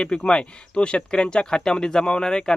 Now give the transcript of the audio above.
पीक विमा आहे तो शेतकऱ्यांच्या खात्यामध्ये जमा होणार आहे.